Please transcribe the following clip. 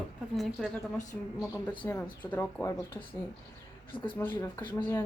Pewnie niektóre wiadomości mogą być, nie wiem, sprzed roku albo wcześniej. Wszystko jest możliwe. W każdym razie ja